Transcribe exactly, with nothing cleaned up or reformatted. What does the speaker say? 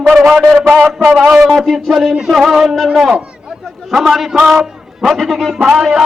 নম্বর ওয়ার্ডের ভারপ্রাপ্ত নাসির সেলিম সহ অন্যান্য সম্মানিত প্রতিযোগী ভাই।